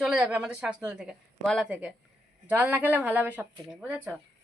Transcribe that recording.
চলে যাবে আমাদের শ্বাসনালী থেকে, গলা থেকে। জল না খেলে ভালো হবে সব থেকে, বুঝেছো?